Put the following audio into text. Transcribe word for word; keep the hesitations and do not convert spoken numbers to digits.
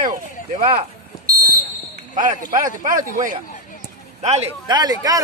Te va. Párate, párate, párate y juega. Dale, dale, cara.